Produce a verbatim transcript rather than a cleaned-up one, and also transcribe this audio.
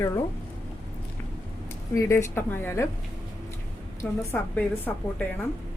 ഉള്ളൂ. വീഡിയോ ഇഷ്ടമായാൽ ഒന്ന് സബ് ചെയ്ത് സപ്പോർട്ട് ചെയ്യണം.